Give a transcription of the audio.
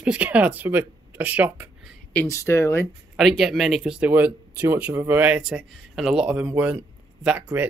Cards from a shop in Stirling. I didn't get many because there weren't too much of a variety and a lot of them weren't that great.